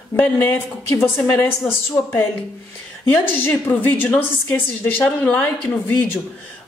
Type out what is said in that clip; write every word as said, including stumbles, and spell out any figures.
benéfico que você merece na sua pele. E antes de ir pro vídeo, não se esqueça de deixar um like no vídeo.